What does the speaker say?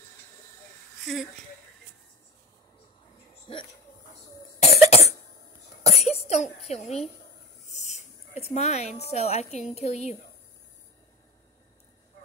Please don't kill me. It's mine, so I can kill you.